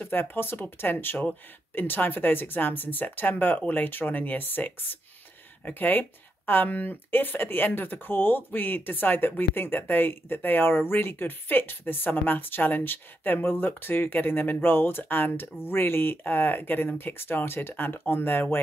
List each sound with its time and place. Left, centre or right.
0.0 s speech: left